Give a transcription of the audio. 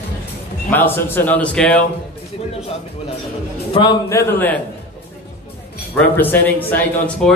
Miles Simpson on the scale. From Netherlands, representing Saigon Sports.